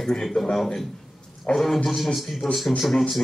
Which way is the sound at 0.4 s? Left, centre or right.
Centre.